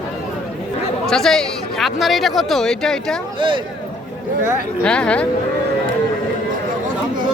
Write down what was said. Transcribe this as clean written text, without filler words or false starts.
চাচা, আপনার এটা কত? এটা এটা হ্যাঁ হ্যাঁ।